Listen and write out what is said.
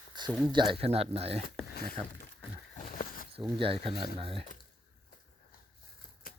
สูงใหญ่ขนาดไหนนะครับ สูงใหญ่ขนาดไหน